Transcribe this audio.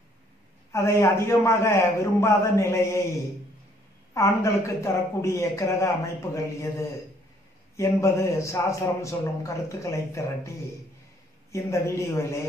அதை அதிகமாக விரும்பாத நிலையை ஆண்களுக்கு தரக்கூடிய கிரக அமைப்புகள் எது என்பது சாஸ்திரம் சொல்லும் கருத்துக்களை திரட்டி இந்த வீடியோவிலே.